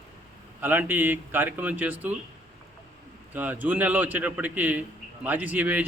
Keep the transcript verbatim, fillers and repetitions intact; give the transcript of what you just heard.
అలాంటి కార్యక్రమం చేస్తూ ఆ, జూన్ నెలలో వచ్చేటప్పటికి మాజీ సిబిఐ.